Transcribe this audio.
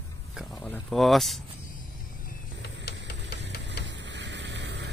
Gak oleh, Bos.